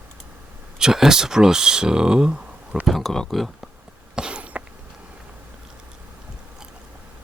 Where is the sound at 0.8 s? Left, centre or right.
Centre.